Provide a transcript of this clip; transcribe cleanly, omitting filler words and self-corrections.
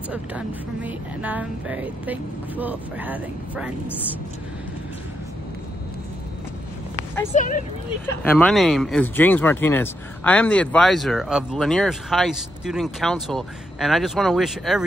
Have done for me, and I'm very thankful for having friends. I sounded really tough. And my name is James Martinez. I am the advisor of Lanier High Student Council, and I just want to wish every